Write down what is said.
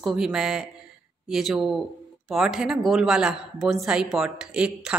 को भी मैं, ये जो पॉट है ना गोल वाला बोनसाई पॉट एक था।